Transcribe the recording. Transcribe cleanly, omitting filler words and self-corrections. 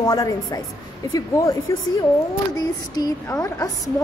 Smaller in size. If you see, all these teeth are a small.